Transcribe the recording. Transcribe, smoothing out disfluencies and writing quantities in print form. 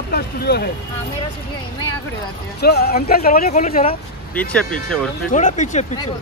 आपका स्टूडियो है? हाँ, मेरा स्टूडियो है, मैं यहाँ खड़ी हो जाती हूँ। तो अंकल, दरवाजा खोलो जरा। पीछे पीछे और पीछे। थोड़ा पीछे पीछे।